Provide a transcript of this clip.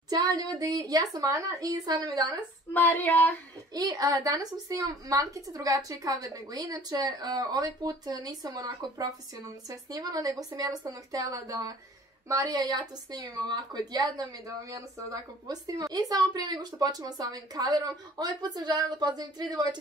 Ćao ljudi, ja sam Ana i sa mnom je danas Marija. I danas vam snimam malkice drugačiji cover nego inače. Ovaj put nisam onako profesionalno sve snimala, nego sam jednostavno htjela da Marija i ja to snimimo ovako odjednom i da vam jednostavno tako pustimo. I samo prije nego što počnemo sa ovim coverom, ovaj put sam želela da pozdravim tri devojčice.